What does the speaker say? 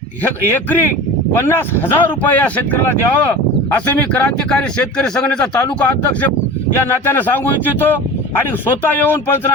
एकरी 50,000 रुपये या शेतकऱ्याला द्यावं, असं मी क्रांतिकारी शेतकरी संघटनेचा तालुका अध्यक्ष या नात्याने सांगू इच्छितो आणि स्वतः येऊन पंचनामा.